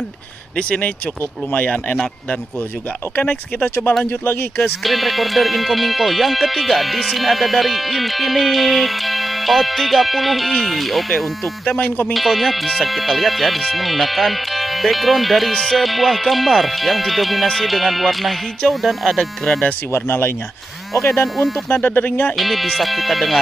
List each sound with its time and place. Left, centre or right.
0.6 s speech: left
3.2 s speech: left
4.2 s speech: left
4.8 s speech: centre
15.5 s music: centre
15.8 s speech: centre
19.9 s speech: left
21.1 s speech: centre
21.6 s speech: left
22.3 s speech: centre